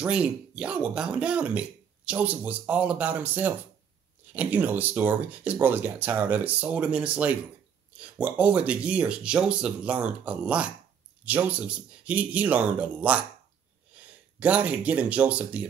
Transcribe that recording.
Dream, y'all were bowing down to me. Joseph was all about himself. And you know the story. His brothers got tired of it, sold him into slavery. Well, over the years, Joseph learned a lot. He learned a lot. God had given Joseph the